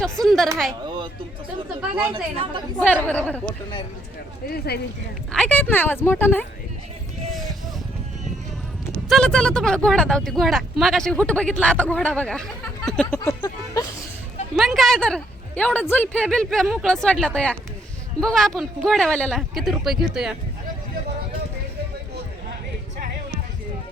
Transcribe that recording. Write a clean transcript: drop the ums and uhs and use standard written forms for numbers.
सुंदर आहे. हो, तुमचं तुमचं बघायचंय ना. बर बर बर. फोटो नाही, रील्स काढतो. ऐका येत नाही आवाज मोठा नाही. चला चला, तुम्हाला घोडा धावते घोडा. मागाशी हुट बघितला, आता घोडा बघा. मग काय तर एवढं जुल्फे बिल्फे मोकळं सोडला तर या. बघू आपण घोड्यावाल्याला किती रुपये घेतो या.